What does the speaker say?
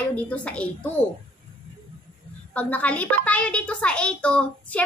Dito sa A2. Pag nakalipat tayo dito sa A2,